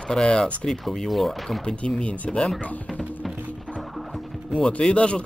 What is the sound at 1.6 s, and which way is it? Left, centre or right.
Speech, left.